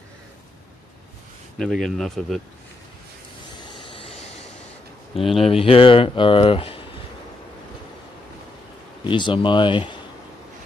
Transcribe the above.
Never get enough of it. And over here are, these are my